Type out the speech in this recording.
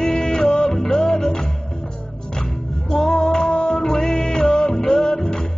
Or another, one way or another.